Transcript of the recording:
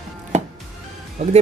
Pag